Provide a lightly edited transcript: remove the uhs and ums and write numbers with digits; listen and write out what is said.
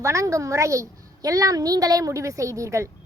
வணங்கும் முறையை எல்லாம் நீங்களே முடிவு செய்தீர்கள்.